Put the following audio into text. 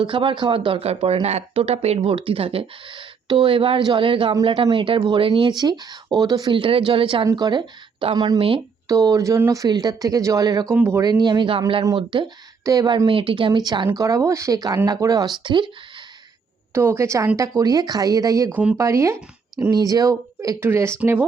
খাবার খাওয়ার দরকার পড়ে না, এতটা পেট ভর্তি থাকে। তো এবার জলের গামলাটা মেয়েটার ভরে নিয়েছি। ও তো ফিল্টারের জলে চান করে, তো আমার মেয়ে, তো ওর জন্য ফিল্টার থেকে জল এরকম ভরে নিই আমি গামলার মধ্যে। তো এবার মেয়েটিকে আমি চান করাবো, সে কান্না করে অস্থির। তো ওকে চানটা করিয়ে খাইয়ে দাইয়ে ঘুম পাড়িয়ে নিজেও একটু রেস্ট নেব।